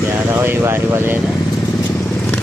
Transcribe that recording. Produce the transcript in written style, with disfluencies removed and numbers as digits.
Yan ako, hiwa-hiwalay na.